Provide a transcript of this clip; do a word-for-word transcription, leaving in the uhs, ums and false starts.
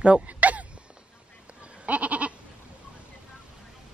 Nope.